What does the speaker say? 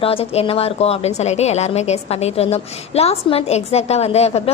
Project என்னவா இருக்கும் அப்படின்னு சொல்லிட்டு எல்லாருமே கெஸ் பண்ணிட்டு இருந்தோம். லாஸ்ட் மந்த் எக்ஸாக்டாக வந்து.